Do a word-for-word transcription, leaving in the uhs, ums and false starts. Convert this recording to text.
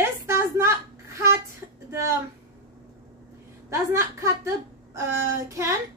This does not cut the does not cut the uh, can.